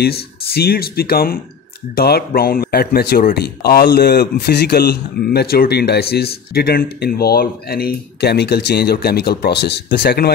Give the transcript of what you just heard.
Seeds become dark brown at maturity. All the physical maturity indices didn't involve any chemical change or chemical process. The second one